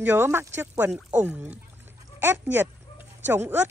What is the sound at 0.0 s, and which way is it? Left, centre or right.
A woman's voice, right.